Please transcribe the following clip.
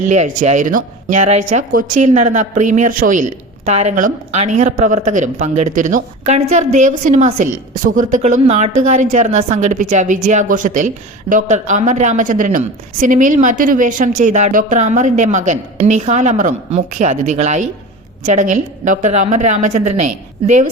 വെള്ളിയാഴ്ചയായിരുന്നു. ഞായറാഴ്ച കൊച്ചിയിൽ നടന്ന പ്രീമിയർ ഷോയിൽ താരങ്ങളും അണിയറ പ്രവർത്തകരും പങ്കെടുത്തിരുന്നു. കണിച്ചാർ ദേവ് സിനിമാസിൽ സുഹൃത്തുക്കളും നാട്ടുകാരും ചേർന്ന് സംഘടിപ്പിച്ച വിജയാഘോഷത്തിൽ ഡോക്ടർ അമർ രാമചന്ദ്രനും സിനിമയിൽ മറ്റൊരു വേഷം ചെയ്ത ഡോക്ടർ അമറിന്റെ മകൻ നിഹാൽ അമറും മുഖ്യാതിഥികളായി. ചടങ്ങിൽ ഡോക്ടർ അമർ രാമചന്ദ്രനെ ദേവ്